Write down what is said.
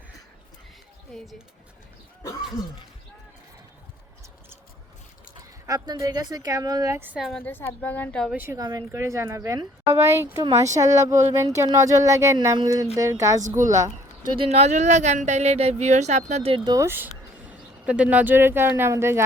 এই যে আপনাদের কাছে কেমন লাগছে আমাদের ছাদ বাগানটা অবশ্যই কমেন্ট করে জানাবেন। সবাই একটু মাশাআল্লাহ বলবেন, কেউ নজর লাগান না আমাদের গাছগুলা। যদি নজর লাগান তাহলে এটা ভিউয়ার্স আপনাদের দোষ, আপনাদের নজরের কারণে আমাদের।